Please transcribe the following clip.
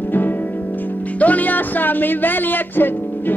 Toni ja Sami veljekset.